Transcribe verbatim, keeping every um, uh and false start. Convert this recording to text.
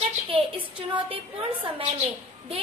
के इस चुनौतीपूर्ण समय में।